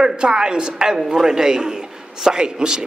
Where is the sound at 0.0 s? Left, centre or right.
Centre.